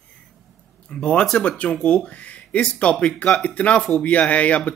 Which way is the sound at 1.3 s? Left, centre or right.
Left.